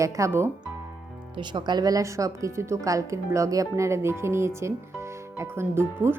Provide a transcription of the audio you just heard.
দেখাবো। তো সকালবেলা সব কিছু তো কালকের ব্লগে আপনারা দেখে নিয়েছেন। এখন দুপুর।